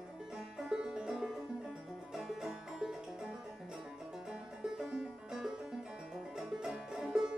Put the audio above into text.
(no speech)